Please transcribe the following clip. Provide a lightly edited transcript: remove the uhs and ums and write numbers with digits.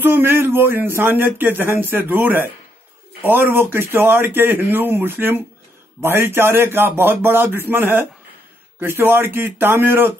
200 मील वो इंसानियत के जहन से दूर है और वो किश्तवाड़ के हिंदू मुस्लिम भाईचारे का बहुत बड़ा दुश्मन है। किश्तवाड़ की तामीर और